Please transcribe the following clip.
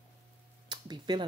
Be feeling.